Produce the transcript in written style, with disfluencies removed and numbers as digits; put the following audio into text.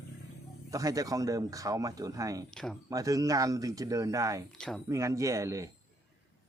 ต้องให้เจ้าของเดิมเขามาจูนให้ ครับ มาถึงงานมันถึงจะเดินได้ ครับ ไม่งั้นแย่เลย